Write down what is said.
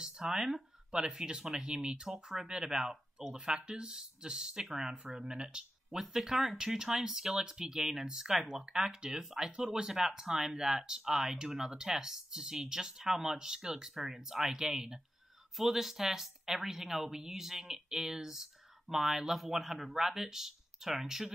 Time, but if you just want to hear me talk for a bit about all the factors, just stick around for a minute. With the current 2x skill XP gain and Skyblock active, I thought it was about time that I do another test to see just how much skill experience I gain. For this test, everything I will be using is my level 100 rabbit, turning sugar.